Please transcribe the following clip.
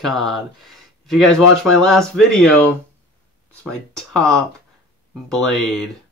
Cod. If you guys watched my last video, it's my top blade.